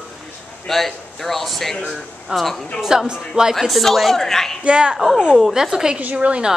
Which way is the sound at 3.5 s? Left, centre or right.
Centre.